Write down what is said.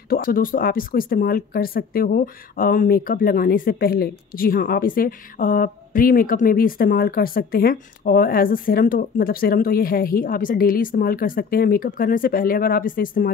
तो दोस्तों आप इसको इस्तेमाल कर सकते हो मेकअप लगाने से पहले। जी हाँ, आप इसे प्री मेकअप में भी इस्तेमाल कर सकते हैं और as a serum तो मतलब सीरम तो ये है ही, आप इसे डेली इस्तेमाल कर सकते हैं। मेकअप करने से पहले अगर आप इसे इस्तेमाल